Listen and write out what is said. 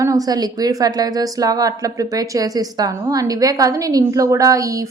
ఒకసారి liquid fertilisers లాగా అట్లా ప్రిపేర్ చేసి ఇస్తాను. అండ్ ఇవే కాదు, నేను ఇంట్లో కూడా ఈ